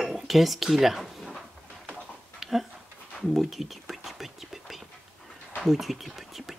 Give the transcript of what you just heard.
Qu'est-ce qu'il a? Hein? Petit, petit, petit bébé. Petit, petit, petit.